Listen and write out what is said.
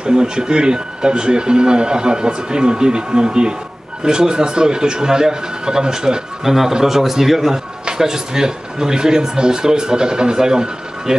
04. Также я понимаю, ага, 23.09.09. Пришлось настроить точку ноля, потому что она отображалась неверно. В качестве, ну, референсного устройства, так это назовем, я